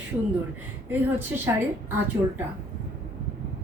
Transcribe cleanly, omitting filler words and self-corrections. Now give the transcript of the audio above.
সুন্দর। এই হচ্ছে শাড়ির আঁচলটা।